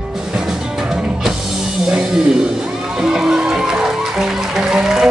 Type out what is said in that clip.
Thank you.